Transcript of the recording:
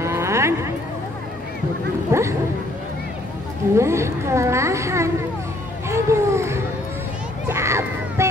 Tiba-tiba dia kelelahan. Aduh, capek.